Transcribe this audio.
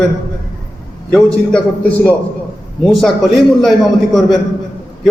কেউ চিন্তা করতেছিল মুসা কলিমুল্লাহ ইমামতি করবেন। কেউ।